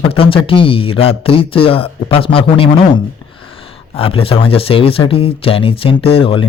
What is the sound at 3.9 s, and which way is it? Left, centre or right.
Speech, left.